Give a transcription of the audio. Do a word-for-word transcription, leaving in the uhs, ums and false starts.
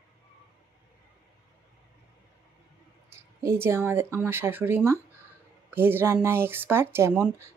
এই যে আমাদের, আমার শাশুড়ি মা ভেজ রান্না এক্সপার্ট, যেমন।